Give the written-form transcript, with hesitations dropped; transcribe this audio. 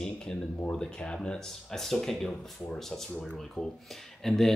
And then more of the cabinets. I still can't get over the floors. That's really, really cool. And then